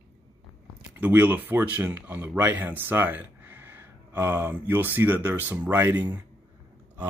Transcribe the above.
The Wheel of Fortune on the right-hand side, you'll see that there's some writing.